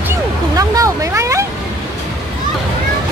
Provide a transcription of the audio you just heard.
Khủng long đâu, máy bay đấy.